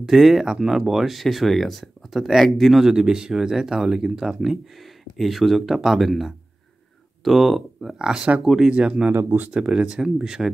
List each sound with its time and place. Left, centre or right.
0.0 s speech: centre
2.8 s speech: centre
8.0 s speech: centre
8.4 s speech: centre
8.6 s speech: right
9.1 s speech: right
9.5 s speech: right